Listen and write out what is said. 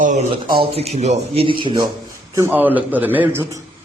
Ağırlık 6 kilo, 7 kilo tüm ağırlıkları mevcut.